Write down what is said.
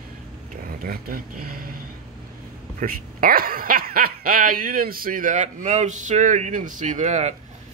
Da, da, da, da. Push. You didn't see that. No, sir, you didn't see that.